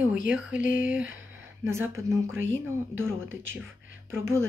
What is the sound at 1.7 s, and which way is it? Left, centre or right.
Speech, centre.